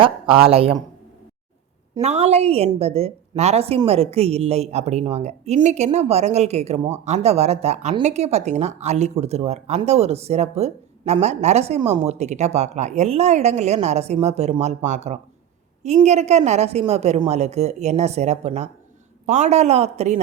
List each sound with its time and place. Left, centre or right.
0.0 s speech: right
2.0 s speech: right